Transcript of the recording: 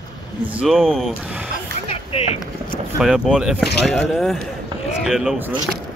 So. Fireball F3, Alter. Jetzt geht los, ne?